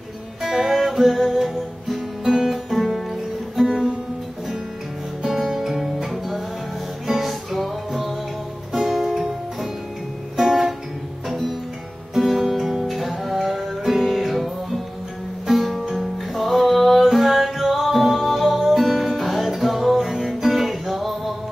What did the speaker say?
In heaven. Love is strong. Carry on. 'Cause I know I don't belong.